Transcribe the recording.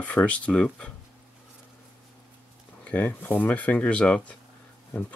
First loop. Okay, pull my fingers out and